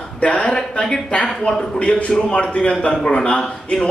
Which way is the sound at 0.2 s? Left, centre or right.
Left.